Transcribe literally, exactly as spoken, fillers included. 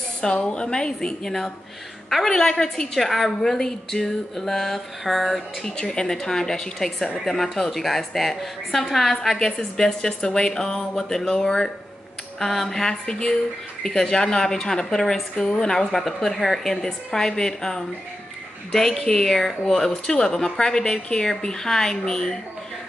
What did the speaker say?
So amazing, you know. I really like her teacher. I really do love her teacher and the time that she takes up with them. I told you guys that. Sometimes I guess it's best just to wait on what the Lord um, has for you, because y'all know I've been trying to put her in school, and I was about to put her in this private um, daycare. Well, it was two of them, a private daycare behind me.